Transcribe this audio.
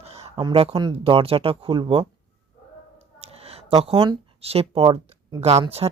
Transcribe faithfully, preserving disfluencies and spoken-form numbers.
আমরা এখন দরজাটা খুলব। তখন সে পর গামছা।